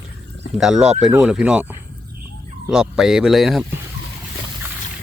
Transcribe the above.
ดันรอบไปนู่นนะพี่น้อง รอบไปไปเลยนะครับ